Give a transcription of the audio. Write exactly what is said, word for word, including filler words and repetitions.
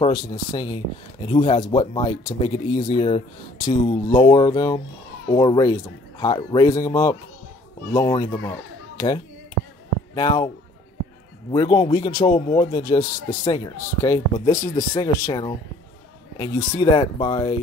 Person is singing and who has what mic to make it easier to lower them or raise them. High, raising them up, lowering them up. Okay. Now we're going, we control more than just the singers, okay? But this is the singers channel, and you see that by